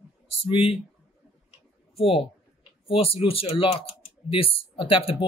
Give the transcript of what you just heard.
3, 4. 4 screws to lock this adapter board.